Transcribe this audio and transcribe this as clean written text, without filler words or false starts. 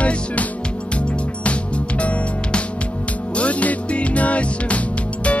Nicer? Wouldn't it be nicer?